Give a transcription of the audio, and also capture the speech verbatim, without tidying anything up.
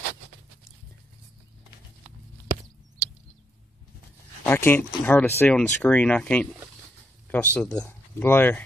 I can't hardly see on the screen. I can't because of the glare.